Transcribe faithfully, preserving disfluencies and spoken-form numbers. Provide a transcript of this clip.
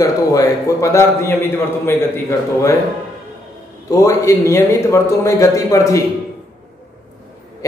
કરતો હોય, કોઈ પદાર્થ નિયમિત વર્તુળમય ગતિ કરતો હોય, તો એ નિયમિત વર્તુળમય ગતિ પરથી.